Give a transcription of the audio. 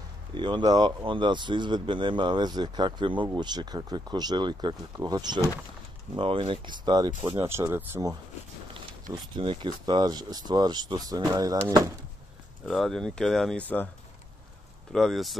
I onda su izvedbe, nema veze kakve moguće, kakve ko želi, kakve ko hoće. Ima ovi neki stari podnjača, recimo, to su ti neke stvari što sam ja i ranije radio, nikad ja nisam pravio.